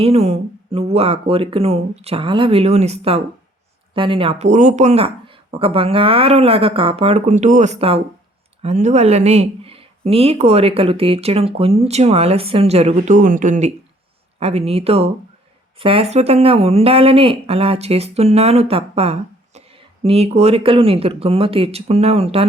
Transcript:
నువ్వు ఆ కోరికను చాలా విలువనిస్తావు. దానిని అపురూపంగా ఒక బంగారంలాగా కాపాడుకుంటూ వస్తావు. అందువల్లనే నీ కోరికలు తీర్చడం కొంచెం ఆలస్యం జరుగుతూ ఉంటుంది. అవి నీతో శాశ్వతంగా ఉండాలనే అలా చేస్తున్నాను తప్ప నీ కోరికలు నీ దుర్గమ్మ తీర్చకుండా ఉంటాను.